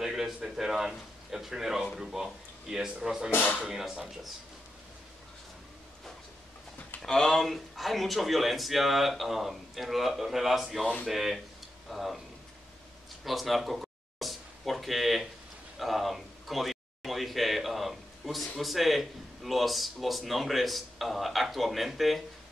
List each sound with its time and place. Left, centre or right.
0.0 s a sound: centre
0.4 s speech: centre
3.3 s speech: left
3.6 s speech: centre
7.0 s speech: centre
13.2 s a sound: centre
15.8 s speech: centre